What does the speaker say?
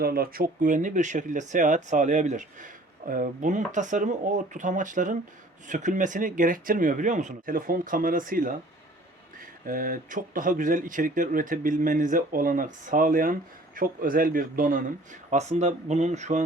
Çok güvenli bir şekilde seyahat sağlayabilir. Bunun tasarımı o tutamaçların sökülmesini gerektirmiyor, biliyor musunuz? Telefon kamerasıyla çok daha güzel içerikler üretebilmenize olanak sağlayan çok özel bir donanım. Aslında bunun şu an